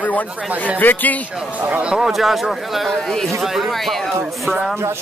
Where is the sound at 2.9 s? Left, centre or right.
Centre.